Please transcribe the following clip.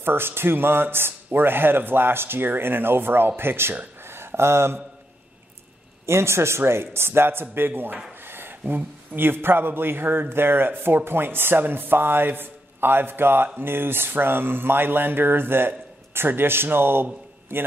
First 2 months, we're ahead of last year in an overall picture. Interest rates, that's a big one. You've probably heard they're at 4.75. I've got news from my lender that traditional,